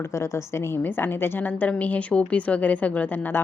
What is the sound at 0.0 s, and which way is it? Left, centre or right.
A woman's voice, left.